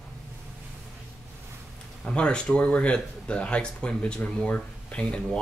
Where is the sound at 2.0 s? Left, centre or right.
Centre.